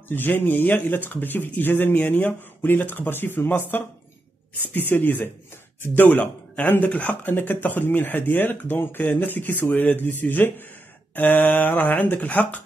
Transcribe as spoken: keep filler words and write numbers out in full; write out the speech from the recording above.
الجامعية الا تقبلتي في الاجازة المهنية ولا الا تقبلتي في ال master spécialisé في الدولة، عندك الحق انك تاخذ المنحة ديالك. donc الناس اللي كيسولوا على هذا le sujet آه راه عندك الحق.